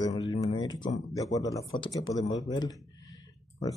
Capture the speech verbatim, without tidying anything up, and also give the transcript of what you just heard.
Podemos disminuir de acuerdo a la foto que podemos ver. Por